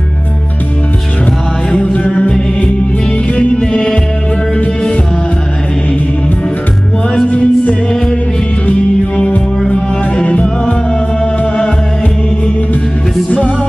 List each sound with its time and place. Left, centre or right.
1.7 s music: left
3.3 s music: left
7.2 s music: left